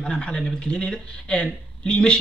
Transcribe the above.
Macnaha maxaa la nabadgelyadeeda liima.